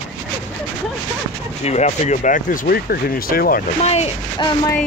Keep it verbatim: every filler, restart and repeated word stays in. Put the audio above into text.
Do you have to go back this week, or can you stay longer? My, uh, my.